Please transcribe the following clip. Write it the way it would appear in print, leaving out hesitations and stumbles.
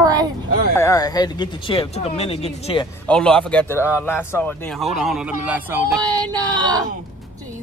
All right. All right. Had to get the chair. It took a minute to get the chair. Oh, Lord, I forgot to Lysol down. Hold on. Let me Lysol down.